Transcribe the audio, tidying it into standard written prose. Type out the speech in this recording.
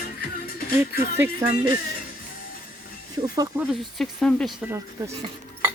Evet, 185. Şu ufakları 185 lira arkadaşlar.